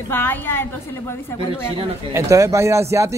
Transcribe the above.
Vaya, entonces le voy a avisar cuando voy a comer. Entonces vas a ir al asiático.